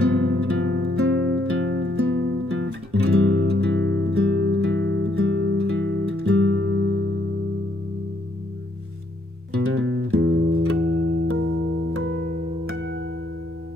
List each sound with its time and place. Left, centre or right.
0.0 s music: right
9.6 s music: right